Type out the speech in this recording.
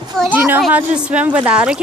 Do you know how to swim without a